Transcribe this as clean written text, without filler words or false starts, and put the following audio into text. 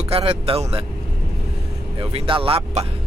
Carretão, né? Eu vim da Lapa.